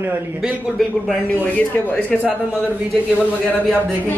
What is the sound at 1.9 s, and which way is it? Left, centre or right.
Speech, centre.